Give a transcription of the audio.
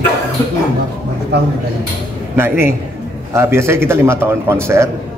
Berapa tahun udah? Nah ini biasanya kita 5 tahun konser.